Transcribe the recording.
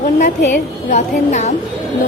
জগন্নাথের রথের নাম।